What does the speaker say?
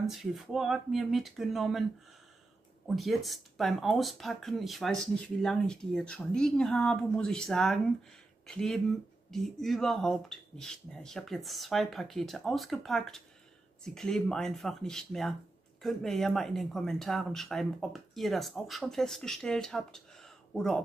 Ganz viel Vorrat mir mitgenommen. Und jetzt beim Auspacken, ich weiß nicht, wie lange ich die jetzt schon liegen habe, muss ich sagen, kleben die überhaupt nicht mehr. Ich habe jetzt zwei Pakete ausgepackt. Sie kleben einfach nicht mehr. Könnt mir ja mal in den Kommentaren schreiben, ob ihr das auch schon festgestellt habt oder ob